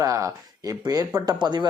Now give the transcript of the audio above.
இப்பேற்பட்ட.